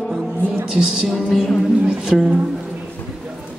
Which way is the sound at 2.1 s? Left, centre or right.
Centre.